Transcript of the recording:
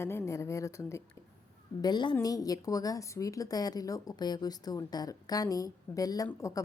నెరవేరుతుంది. బెల్లాన్ని ఎక్కువగా స్వీట్ల తయారీలో ఉపయోగిస్తూ ఉంటారు. కానీ బెల్లం ఒక